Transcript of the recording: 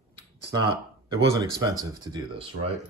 It wasn't expensive to do this, right?